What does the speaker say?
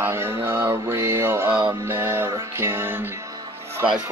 I'm a real American. Fight.